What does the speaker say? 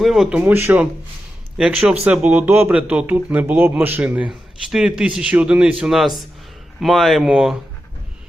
Тому що якщо все було добре, то тут не було б машини. 4000 одиниць у нас маємо.